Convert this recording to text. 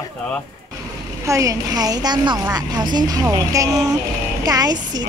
走啦。去完睇燈籠啦，頭先途經街市。